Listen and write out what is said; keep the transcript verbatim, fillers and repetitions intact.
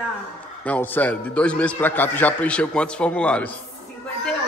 Não, sério, de dois meses pra cá, tu já preencheu quantos formulários? cinquenta e oito.